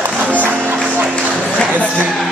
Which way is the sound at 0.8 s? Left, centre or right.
Right.